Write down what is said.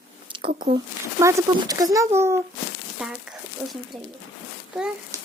Ку-ку. Мати бабочка знову. Так, усім привіт.